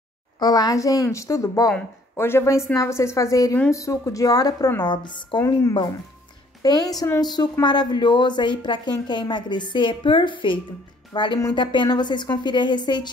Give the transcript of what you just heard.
Olá, gente, tudo bom? Hoje eu vou ensinar vocês a fazerem um suco de ora-pro-nóbis com limão. Penso num suco maravilhoso aí para quem quer emagrecer, é perfeito. Vale muito a pena vocês conferir a receita.